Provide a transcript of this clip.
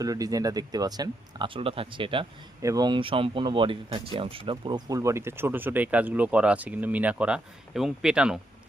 ডিজাইনটা দেখতে পাচ্ছেন, আঁচলটা থাকছে এটা, এবং সম্পূর্ণ বডিতে থাকছে এই অংশটা। পুরো ফুল বডিতে ছোট ছোট এই কাজগুলো করা আছে কিন্তু মিনা করা এবং পেটানো।